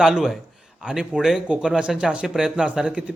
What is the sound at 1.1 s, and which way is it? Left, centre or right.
Speech, centre.